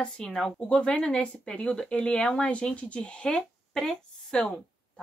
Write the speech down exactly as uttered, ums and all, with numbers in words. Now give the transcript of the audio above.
Assim, não, o governo nesse período, ele é um agente de repressão, tá?